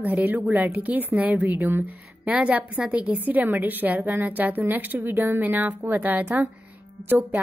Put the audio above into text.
घरेलू गुलाटी की इस नए वीडियो में मैं आज आपके साथ एक ऐसी रेमेडी शेयर करना चाहती हूँ। नेक्स्ट वीडियो में मैंने आपको बताया था जो।